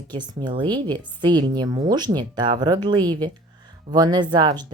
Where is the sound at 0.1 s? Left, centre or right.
Centre.